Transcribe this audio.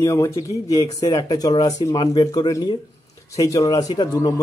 নিয়ম হচ্ছে কি, যে এক্স এর একটা চলরাশির মান বের করে নিয়ে সেই চলরাশিটা 2 নম্বর।